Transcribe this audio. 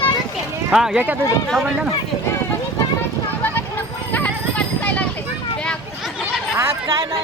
हा, घ्या का सामान द्या ना. आज काय नाही.